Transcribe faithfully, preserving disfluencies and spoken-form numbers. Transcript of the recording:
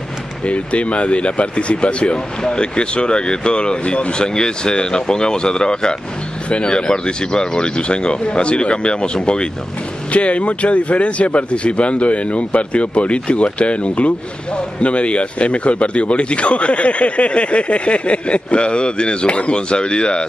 El tema de la participación. Es que es hora que todos los ituzaingueses nos pongamos a trabajar y a participar por Ituzaingó. Así lo cambiamos un poquito. Che, ¿hay mucha diferencia participando en un partido político a estar en un club? No me digas, es mejor el partido político. Las dos tienen su responsabilidad.